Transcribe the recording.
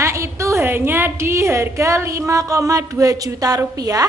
Itu hanya di harga 5,2 juta rupiah.